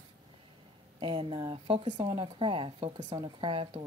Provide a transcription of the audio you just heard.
And focus on a craft. Focus on a craft or